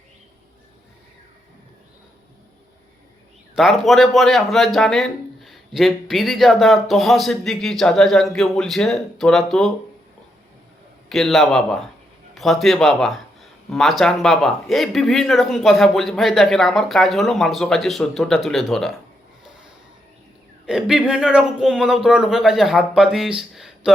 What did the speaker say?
তারপরে পরে আপনারা জানেন যে পীরজাদা তহা সিদ্দিকী চাচাজানকে বলছে, তোরা তো কেল্লা বাবা, ফতে বাবা, মাচান বাবা, এই বিভিন্ন রকম কথা বলছে। ভাই দেখেন, আমার কাজ হলো মানুষের কাছে সত্যটা তুলে ধরা। এই বিভিন্ন রকম তোরা লোকের কাছে হাত পাতিস। তো।